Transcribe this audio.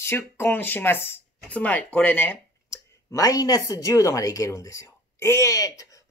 出根します。つまり、これね、マイナス10度までいけるんですよ。ええー、